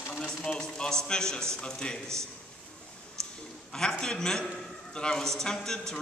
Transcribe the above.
On this most auspicious of days. I have to admit that I was tempted to